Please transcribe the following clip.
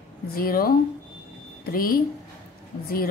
0 3 0.